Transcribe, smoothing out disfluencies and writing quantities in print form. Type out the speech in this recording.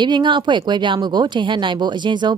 မြေပြင်ကအဖွဲ့ကွဲပြားမှုကိုထင်ဟပ်နိုင်ဖို့အရင်ဆုံး